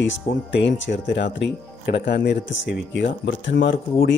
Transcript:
Teaspoon തേൻ ചേർത്ത് രാത്രി കിടക്കാൻ നേരത്ത് സേവിക്കുക. വൃദ്ധന്മാർക്ക് കൂടി